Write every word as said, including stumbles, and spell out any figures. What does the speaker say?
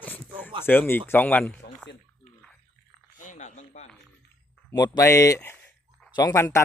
เสริมอีกสองวัน สองเส้น ให้ขนาดบางๆ หมดไป สองพันตัน